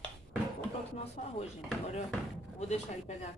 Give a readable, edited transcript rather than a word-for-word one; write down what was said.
Ficou pronto o nosso arroz, gente. Agora eu vou deixar ele pegar.